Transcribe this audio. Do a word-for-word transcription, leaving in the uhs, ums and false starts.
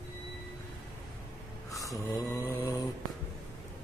خب.